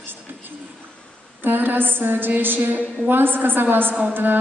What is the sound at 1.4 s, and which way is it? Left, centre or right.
A woman's voice, right.